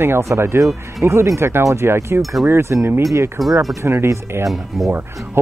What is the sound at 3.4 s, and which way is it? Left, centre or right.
Speech, centre.